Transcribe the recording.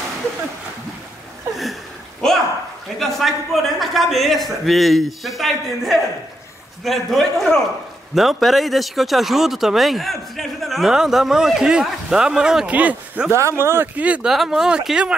Ó, ainda sai com o boné na cabeça. Vixe. Você tá entendendo? Você não é doido ou não? Não, pera aí, deixa que eu te ajudo também. Não, não precisa de ajuda não. Não, dá a mão aqui. Dá a mão aqui. Dá a mão aqui. Dá a mão aqui, mano.